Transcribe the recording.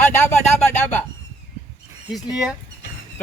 ડાબા ડાબા ડાબા. किस लिए?